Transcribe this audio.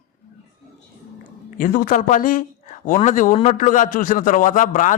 ఎందుకు తలపాలి? ఉన్నది ఉన్నట్లుగా చూసిన తర్వాత.